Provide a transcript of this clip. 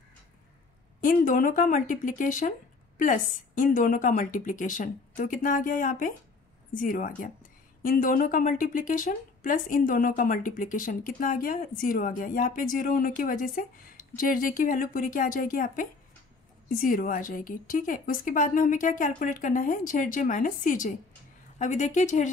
इन दोनों का multiplication plus in दोनों का मल्टीप्लिकेशन, तो कितना आ गया यहाँ पे? 0 आ गया। इन दोनों का multiplication plus in दोनों का मल्टीप्लिकेशन कितना आ गया? 0 आ गया। यहाँ पे 0 होने की वजह से जेड जे की वैल्यू पूरी क्या आ जाएगी? यहाँ पे 0 आ जाएगी, ठीक है। उसके बाद में हमें क्या कैलकुलेट करना है? Z J minus C J. अभी देखिए, जेड।